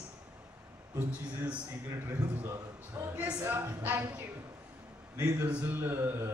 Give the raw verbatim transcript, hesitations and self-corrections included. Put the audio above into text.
कुछ चीज़ें सीक्रेट रहे तो ज़्यादा अच्छा है। Okay sir, thank you. नहीं, दरअसल।